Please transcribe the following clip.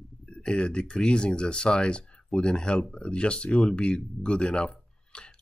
Decreasing the size wouldn't help, just it will be good enough.